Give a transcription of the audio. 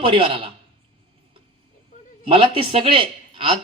परिवाराला. मला ते सगळे आज.